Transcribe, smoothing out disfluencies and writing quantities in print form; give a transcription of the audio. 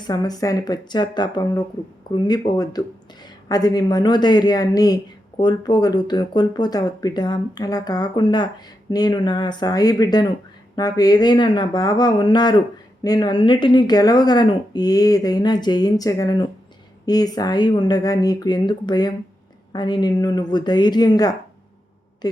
సమస్య అని పశ్చాత్తాపంలో కృంగిపోవద్దు. అది నీ మనోధైర్యాన్ని కోల్పోతావు బిడ్డ. అలా కాకుండా నేను నా సాయి బిడ్డను, నాకు ఏదైనా నా బాబా ఉన్నారు, నేను అన్నిటినీ గెలవగలను, ఏదైనా జయించగలను, ఈ సాయి ఉండగా నీకు ఎందుకు భయం అని నిన్ను నువ్వు ధైర్యంగా.